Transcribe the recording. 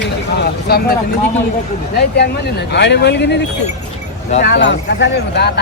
सामने से नहीं दिखेंगे। नहीं, त्या म्हणे ना. आड़े बैल की नहीं दिखते. कसा?